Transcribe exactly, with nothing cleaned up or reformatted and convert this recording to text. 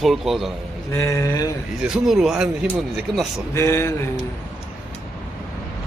더울 거잖아요. 네. 이제 손으로 하는 힘은 이제 끝났어. 네, 네.